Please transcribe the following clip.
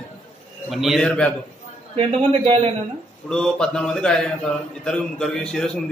1 year back. ఎంతమంది గాయాలైనా? ఇప్పుడు 14 మంది గాయాలయ్యారు సార్. ఇద్దరు ముగ్గురికి సీరియస్ ఉంది.